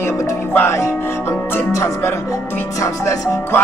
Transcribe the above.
I'ma do you right. I'm 10 times better, 3 times less quiet.